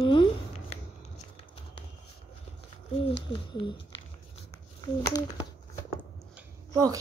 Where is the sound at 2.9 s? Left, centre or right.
Left.